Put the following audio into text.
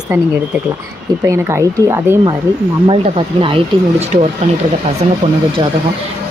தான் நீங்கள் எடுத்துக்கலாம். இப்போ எனக்கு ஐடி, அதே மாதிரி நம்மள்ட்ட பார்த்தீங்கன்னா ஐடி முடிச்சுட்டு ஒர்க் பண்ணிகிட்டு இருக்க பசங்க பொண்ணுங்க ஜாதகம்.